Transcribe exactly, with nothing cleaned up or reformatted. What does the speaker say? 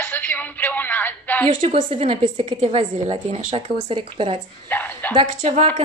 Să fim împreună, da. Eu știu că o să vină peste câteva zile la tine, așa că o să recuperați. Da, da. Dacă ceva, când